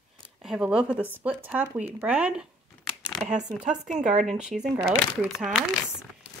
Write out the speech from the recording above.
I have a loaf of the split top wheat bread. I have some Tuscan Garden cheese and garlic croutons.